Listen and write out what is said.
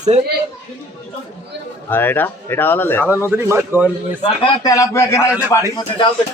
আর এটা এটা আলাদা। আলা নদীরই মাছ গয়েল নিয়ে এসেছি। তেলাপিয়া কেনা এসে বাড়ির মধ্যে।